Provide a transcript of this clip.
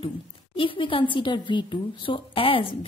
If we consider V2, so as